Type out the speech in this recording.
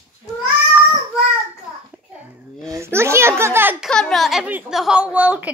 Yeah. Lucky I got that colour. The whole world can.